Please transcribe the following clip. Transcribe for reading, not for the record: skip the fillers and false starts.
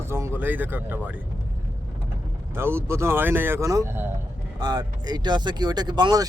জঙ্গল, এই দেখো একটা বাড়ি, তাও উদ্বোধন হয় নাই এখনো। আর এইটা আছে কি, ওইটা কি বাংলাদেশ?